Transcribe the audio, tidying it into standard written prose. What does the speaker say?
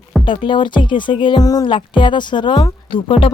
टकल्यावरचे केस गेले म्हणून लागते आता सरम. दुपट.